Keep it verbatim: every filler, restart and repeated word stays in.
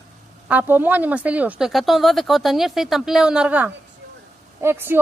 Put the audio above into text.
Από μόνοι μας τελείως. Το εκατόν δώδεκα όταν ήρθε ήταν πλέον αργά. Έξι.